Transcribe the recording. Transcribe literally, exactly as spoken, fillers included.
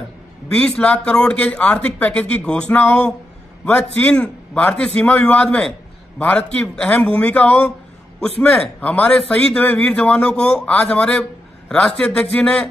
बीस लाख करोड़ के आर्थिक पैकेज की घोषणा हो, वह चीन भारतीय सीमा विवाद में भारत की अहम भूमिका हो, उसमें हमारे शहीद हुए वीर जवानों को आज हमारे राष्ट्रीय अध्यक्ष जी ने।